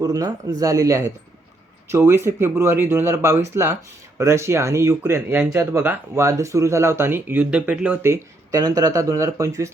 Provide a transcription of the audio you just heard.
पूर्ण झालेले आहेत. 24 फेब्रुवारी 2022ला रशिया आणि युक्रेन यांच्यात बघा वाद सुरू झाला होता आणि युद्ध पेटले होते. त्यानंतर आता 2025.